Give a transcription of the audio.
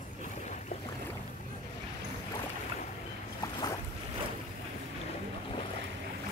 (no speech)